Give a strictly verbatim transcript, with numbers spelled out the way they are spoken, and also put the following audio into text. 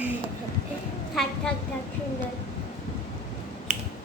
থাক থাক থাক, সুন্দর।